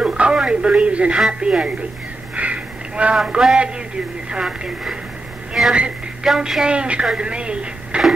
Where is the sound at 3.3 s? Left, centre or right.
Centre.